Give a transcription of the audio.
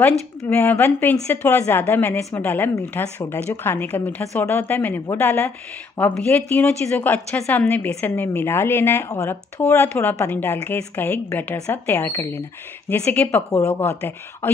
1 pinch से थोड़ा ज़्यादा मैंने इसमें डाला मीठा सोडा, जो खाने का मीठा सोडा होता है मैंने वो डाला है। अब ये तीनों चीज़ों को अच्छा सा हमने बेसन में मिला लेना है और अब थोड़ा थोड़ा पानी डाल के इसका एक बैटर सा तैयार कर लेना, जैसे कि पकौड़ों का होता है। और।